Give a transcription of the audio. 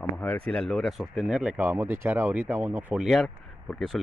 Vamos a ver si la logra sostener. Le acabamos de echar ahorita abono foliar, porque eso